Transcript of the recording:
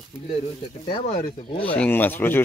শিং মাছ প্রচুর।